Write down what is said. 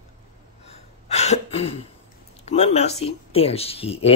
Come on, Mousie. There she